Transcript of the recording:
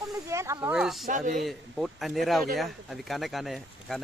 So guys, अभी बहुत अंधेरा हो गया, अभी खाना